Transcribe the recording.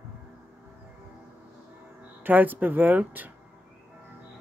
Teils bewölkt.